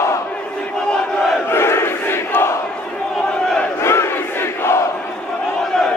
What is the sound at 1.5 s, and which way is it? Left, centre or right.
Crowd, left.